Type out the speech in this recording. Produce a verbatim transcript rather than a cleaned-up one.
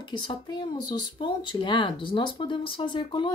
Que só temos os pontilhados, nós podemos fazer colorido.